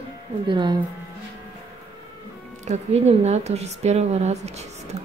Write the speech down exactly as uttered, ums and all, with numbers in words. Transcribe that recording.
Убираю. Как видим, да, тоже с первого раза чисто.